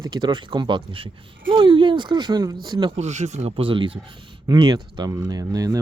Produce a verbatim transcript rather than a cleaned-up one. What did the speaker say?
Такий трошки компактніший. Ну, і я не скажу, що він сильно хуже Шифенга по залізу. Ні, там не, не, не.